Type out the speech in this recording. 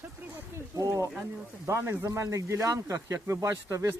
По даних земельних ділянках, як ви бачите,